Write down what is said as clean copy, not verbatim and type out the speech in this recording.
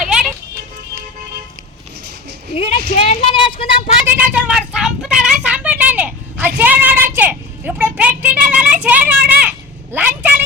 ఈడ చేనులో వేసుకుందాం పాతి వాడు చంపుతాడా చంపండి. ఆ చేనోడు వచ్చి ఇప్పుడు పెట్టినదలా చేనోడే లంచాలు.